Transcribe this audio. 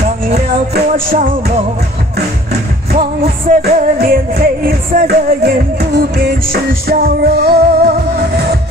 了多少梦？黄色的脸，黑色的眼，不变是笑容。